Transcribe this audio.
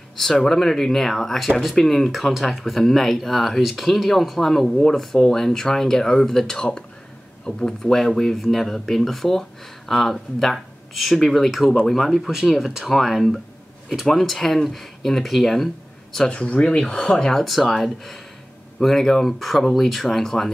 So what I'm going to do now, actually I've just been in contact with a mate who's keen to go and climb a waterfall and try and get over the top of where we've never been before. That should be really cool, but we might be pushing it for time. It's 1:10 in the PM, so it's really hot outside. We're going to go and probably try and climb